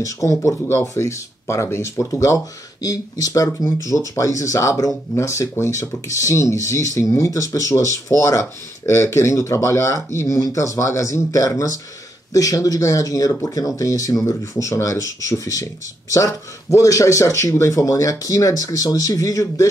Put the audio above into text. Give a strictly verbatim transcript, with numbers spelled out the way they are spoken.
Como Portugal fez, parabéns, Portugal, e espero que muitos outros países abram na sequência, porque sim, existem muitas pessoas fora é, querendo trabalhar e muitas vagas internas deixando de ganhar dinheiro porque não tem esse número de funcionários suficientes, certo? Vou deixar esse artigo da InfoMoney aqui na descrição desse vídeo. Deixa